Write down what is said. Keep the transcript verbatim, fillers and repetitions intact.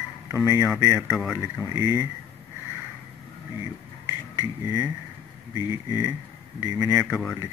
तो मैं यहाँ पे एबटाबाद लिखता हूँ, A U T A B A D, मैंने एबटाबाद लिखा।